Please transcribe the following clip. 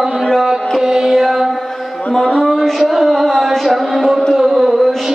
Rakkheyya manasā sambhuto.